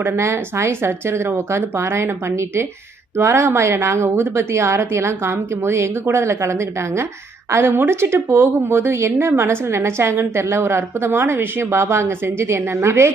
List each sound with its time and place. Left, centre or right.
0.0 s speech: right